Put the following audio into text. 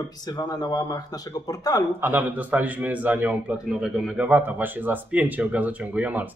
Opisywana na łamach naszego portalu. A nawet dostaliśmy za nią platynowego megawata, właśnie za spięcie o gazociągu jamalskim.